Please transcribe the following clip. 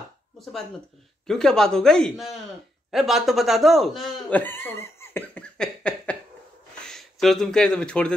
मुझसे बात मत करो। क्यों, क्या बात हो गई? ना ना। अरे बात तो बता दो। ना, छोड़ो। चलो तुम कह तो मैं छोड़।